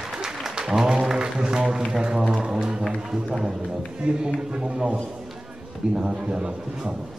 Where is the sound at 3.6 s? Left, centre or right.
Right.